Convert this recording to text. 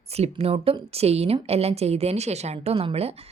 Slip നോട്ടും ചെയിനും എല്ലാം ചെയ്തതിന് ശേഷമാണ് കേട്ടോ നമ്മൾ.